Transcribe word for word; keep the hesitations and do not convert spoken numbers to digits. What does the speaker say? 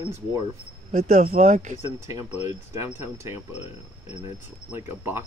Wharf. What the fuck? It's in Tampa. It's downtown Tampa, and it's like a box.